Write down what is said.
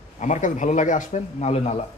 আমার কাছে ভালো লাগে আসবেন, নাহলে নালা।